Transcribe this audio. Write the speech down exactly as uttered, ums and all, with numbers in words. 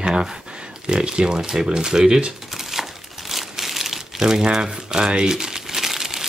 Have the H D M I cable included. Then we have a